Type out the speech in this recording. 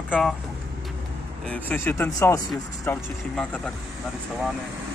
W sensie ten sos jest w kształcie ślimaka tak narysowany.